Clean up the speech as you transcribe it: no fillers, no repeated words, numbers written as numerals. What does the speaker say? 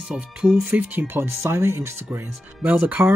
Of two 15.7-inch screens, while the car